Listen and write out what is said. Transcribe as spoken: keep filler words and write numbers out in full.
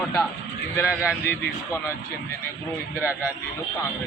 ఇందిరాగాంధీ తీసుకొని వచ్చింది నెహ్రూ, ఇందిరాగాంధీలు కాంగ్రెస్.